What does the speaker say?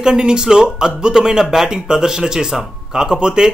Second innings లో అద్భుతమైన batting ప్రదర్శన చేశాం. కాకపోతే